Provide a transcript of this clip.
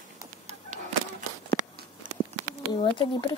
И вот они.